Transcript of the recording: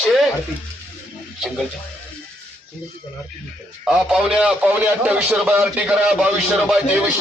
सिंगलची. 7.75 2800 रुपये आरटी करा, 2200 रुपये, 2300.